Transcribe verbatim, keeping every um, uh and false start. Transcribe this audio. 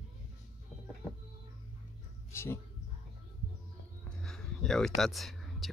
Și ia uitați ce